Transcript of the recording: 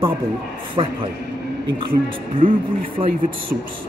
Bubble Frappe includes blueberry flavoured sauce.